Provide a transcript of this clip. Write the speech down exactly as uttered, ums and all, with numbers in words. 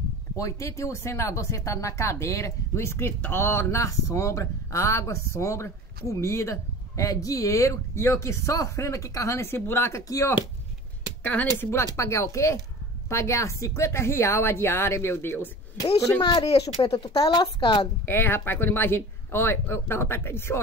oitenta e um senador sentado na cadeira, no escritório, na sombra, água, sombra, comida, é, dinheiro, e eu aqui sofrendo aqui, carrando esse buraco aqui, ó. Carrando esse buraco pra ganhar o quê? Pra ganhar cinquenta real a diária, meu Deus. Vixe Maria, Chupeta, tu tá lascado. É, rapaz, quando imagina, ó, eu dá vontade até de chorar.